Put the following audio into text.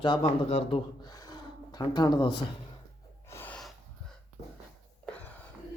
چاہ بند کر دو، ٹھنڈ ٹھنڈ دس۔